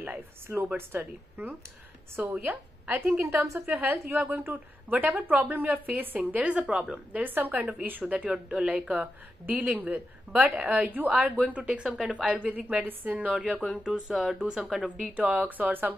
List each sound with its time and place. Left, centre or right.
0.0 s a woman's voice: right
6.1 s a woman's voice: centre
7.1 s speech: right
8.0 s a woman's voice: centre
12.4 s speech: right
13.3 s a woman's voice: centre
15.1 s speech: right